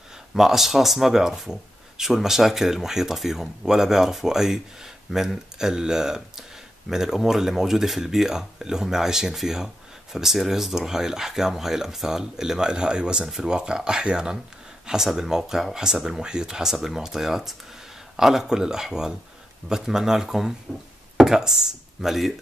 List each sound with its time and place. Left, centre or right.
0.3 s speech: centre